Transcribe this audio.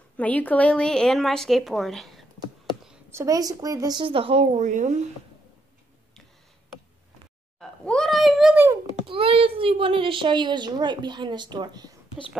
My ukulele and my skateboard. So basically, this is the whole room. What I really, really wanted to show you is right behind this door. Just